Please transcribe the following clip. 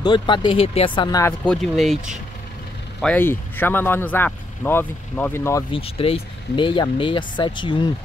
Doido pra derreter essa nave cor de leite. Olha aí, chama nós no zap 99923 6671.